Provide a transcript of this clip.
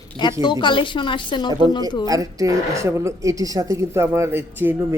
এত কালেকশন আসছে নতুন নতুন। আরেকটা হিসাব হলো এটির সাথে কিন্তু আমার চেইনও।